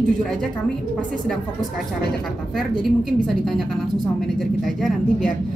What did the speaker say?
Jujur aja kami pasti sedang fokus ke acara Jakarta Fair, jadi mungkin bisa ditanyakan langsung sama manajer kita aja nanti biar.